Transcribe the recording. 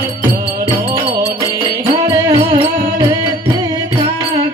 કરો ને. હરે હરે.